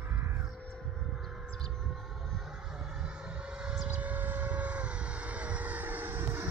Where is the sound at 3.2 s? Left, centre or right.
Centre.